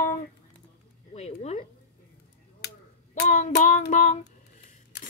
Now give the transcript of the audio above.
Wait, what? Bong, bong, bong.